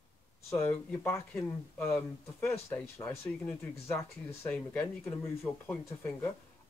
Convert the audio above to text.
So you're back in the first stage now, so you're going to do exactly the same again. You're going to move your pointer finger